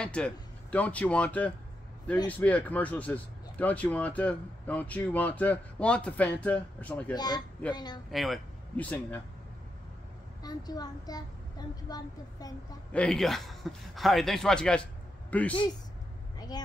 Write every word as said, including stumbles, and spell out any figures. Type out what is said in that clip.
Fanta, don't you want to? There used to be a commercial that says, don't you want to, don't you want to, want the Fanta, or something like that, right? Yep. Yeah, I know. Anyway, you sing it now. Don't you want the, don't you want the Fanta? There you go. All right, thanks for watching, guys. Peace. Peace. I can't.